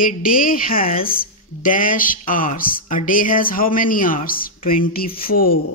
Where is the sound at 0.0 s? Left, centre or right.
Left.